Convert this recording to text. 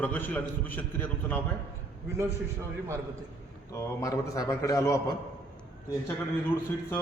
प्रगतशील आणि सुबीत शेतकरी आहे. तुमचं नाव काय? विनोद शेषरावजी मारबते. तर मारबते साहेबांकडे आलो आपण. तर यांच्याकडे निधूळ सीडचं.